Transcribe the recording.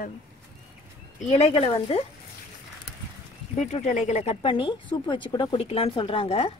இலைகளை வந்து பீட்ரூட் இலைகளை கட் பண்ணி சூப்பு வச்சு கூட குடிக்கலாம்னு சொல்கிறாங்க.